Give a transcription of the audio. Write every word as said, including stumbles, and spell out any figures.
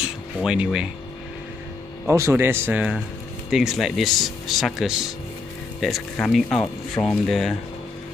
Or anywhere. Also, there's uh, things like this suckers that's coming out from the.